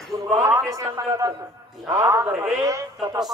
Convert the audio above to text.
गुणवान के संगत, ध्यान बढ़े तपस्या।